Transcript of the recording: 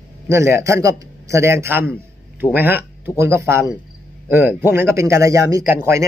นั่นแหละท่านก็แสดงธรรมถูกไหมฮะทุกคนก็ฟัง พวกนั้นก็เป็นกัลยาณมิตรกันคอยแนะ